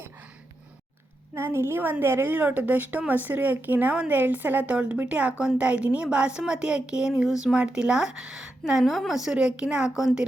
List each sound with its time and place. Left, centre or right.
1.4 s a woman's voice: right
1.8 s a woman's voice: right
2.0 s a woman's voice: right
2.3 s a woman's voice: right; by 10.2 s centre